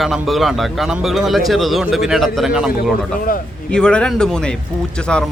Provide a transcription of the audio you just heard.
കണമ്പുകളുണ്ട്. കണമ്പുകൾ നല്ല ചെറുതുണ്ട്, പിന്നെ ഇടത്തരം കണമ്പുകളുണ്ട് കേട്ടോ. ഇവിടെ 2-3 പൂച്ച.